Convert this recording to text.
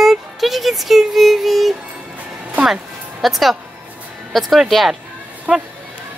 Did you get scared, baby? Come on, let's go. Let's go to Dad. Come on.